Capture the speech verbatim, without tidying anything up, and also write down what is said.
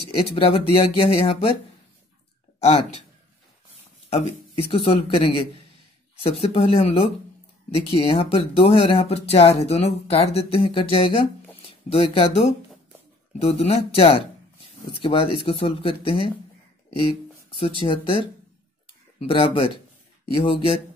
H बराबर दिया गया है यहाँ पर आठ। अब इसको सोल्व करेंगे। सबसे पहले हम लोग देखिए यहाँ पर दो है और यहाँ पर चार है, दोनों को काट देते हैं, कट जाएगा, दो एका दो, दो दूना चार। उसके बाद इसको सोल्व करते हैं, एक सौ छिहत्तर बराबर ये हो गया।